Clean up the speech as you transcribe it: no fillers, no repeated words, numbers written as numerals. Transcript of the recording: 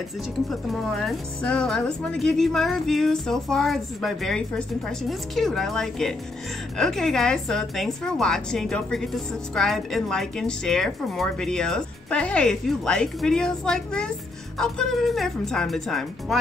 That you can put them on. So I just want to give you my review so far. This is my very first impression. It's cute. I like it. Okay guys, so thanks for watching. Don't forget to subscribe and like and share for more videos. But hey, if you like videos like this, I'll put them in there from time to time. Why